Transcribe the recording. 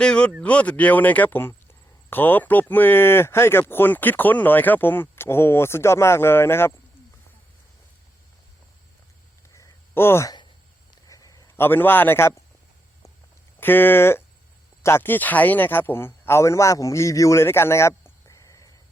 ได้รวดเร็วนะครับผม ขอปรบมือให้กับคนคิดค้นหน่อยครับผม โอ้โห สุดยอดมากเลยนะครับ โอ้ เอาเป็นว่านะครับ คือ จากที่ใช้นะครับผม เอาเป็นว่าผมรีวิวเลยด้วยกันนะครับ